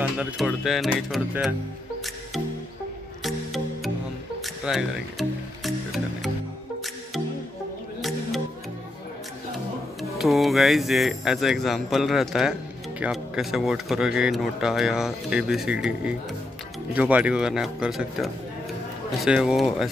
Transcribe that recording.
अंदर छोड़ते हैं नहीं छोड़ते हैं, हम ट्राई करेंगे करने। तो गाइज़ ये as a example रहता है कि आप कैसे वोट करोगे, नोटा या ABCDE, जो पार्टी को करना है आप कर सकते हो। ऐसे वो।